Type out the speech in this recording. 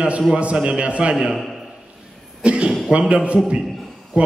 Suluhu Hassan ameyafanya kwa muda mfupi. Kwa